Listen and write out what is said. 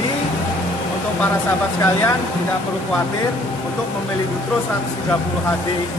Untuk para sahabat sekalian tidak perlu khawatir untuk memilih Dutro 130 HD.